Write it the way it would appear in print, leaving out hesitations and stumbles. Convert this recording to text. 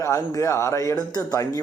அங்கு அறை எடுத்து தங்கி.